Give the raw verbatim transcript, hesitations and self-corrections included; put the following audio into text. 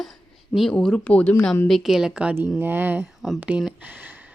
நீ ஒருபோதும் நம்பிக்கை இழக்காதீங்க அப்படின்னு.